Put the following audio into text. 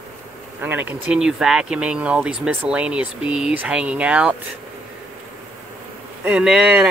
I'm going to continue vacuuming all these miscellaneous bees hanging out. And then